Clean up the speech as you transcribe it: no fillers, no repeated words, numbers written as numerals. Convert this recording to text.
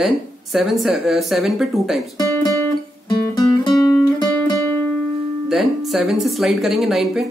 Then 7 पे 2 times, then 7 से slide करेंगे 9 पे।